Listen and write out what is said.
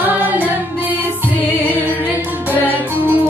العالم بسر البتول.